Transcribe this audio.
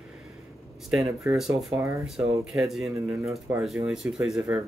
Stand-up career so far. So Kedzian and the North Bar is the only two places I've ever